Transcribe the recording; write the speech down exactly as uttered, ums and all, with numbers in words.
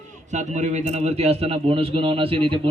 सातमोरे मैदानावरती असताना बोनस गुण असेल इथे.